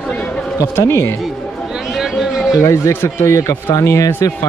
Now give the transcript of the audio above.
कफ्तानी है। तो गाइस देख सकते हो ये कफ्तानी है, सिर्फ।